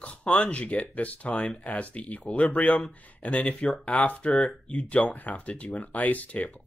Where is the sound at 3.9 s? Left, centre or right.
Left.